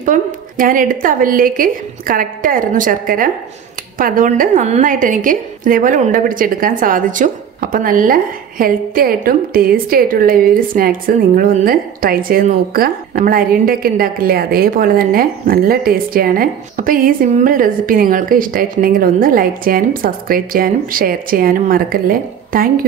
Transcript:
ഇപ്പം ഞാൻ എടുത്ത അവലിലേക്ക് കറക്റ്റായിരുന്നു ശർക്കര. അപ്പം അതുകൊണ്ട് നന്നായിട്ട് എനിക്ക് ഇതേപോലെ ഉണ്ട പിടിച്ചെടുക്കാൻ സാധിച്ചു. അപ്പം നല്ല ഹെൽത്തി ആയിട്ടും ടേസ്റ്റി ആയിട്ടുള്ള ഈ ഒരു സ്നാക്സ് നിങ്ങളൊന്ന് ട്രൈ ചെയ്ത് നോക്കുക. നമ്മൾ അരിയുണ്ടൊക്കെ ഉണ്ടാക്കില്ലേ, അതേപോലെ തന്നെ നല്ല ടേസ്റ്റിയാണ്. അപ്പോൾ ഈ സിമ്പിൾ റെസിപ്പി നിങ്ങൾക്ക് ഇഷ്ടമായിട്ടുണ്ടെങ്കിൽ ഒന്ന് ലൈക്ക് ചെയ്യാനും സബ്സ്ക്രൈബ് ചെയ്യാനും ഷെയർ ചെയ്യാനും മറക്കല്ലേ. Thank.